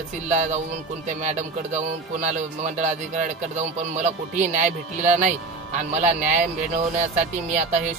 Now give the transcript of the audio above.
तहसीलला जाऊन, कोणत्या मॅडमकडे जाऊन, कोणाला मंडळ अधिकाऱ्याकडे जाऊन, पण मला कुठेही न्याय भेटलेला नाही. आणि मला न्याय मिळवण्यासाठी मी आता हे.